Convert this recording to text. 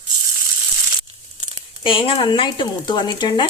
തേങ്ങ നന്നായിട്ട് മൂത്ത് വന്നിട്ടുണ്ട്.